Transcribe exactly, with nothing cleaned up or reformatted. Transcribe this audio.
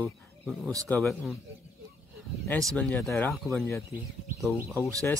उसका ऐश बन जाता है, राख बन जाती है। तो अब उस ऐश।